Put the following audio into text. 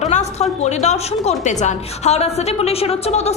ঘটনাস্থল পরিদর্শন করতে যান হাওড়া সিটি পুলিশের উচ্চপদস্থ।